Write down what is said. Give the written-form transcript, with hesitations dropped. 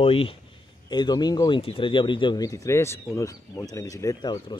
Hoy es domingo 23 de abril de 2023, unos montan en bicicleta, otros